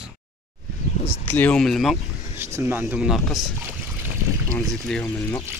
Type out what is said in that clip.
زدت ليهم الماء، شفت الماء عندهم ناقص، غنزيد ليهم الماء.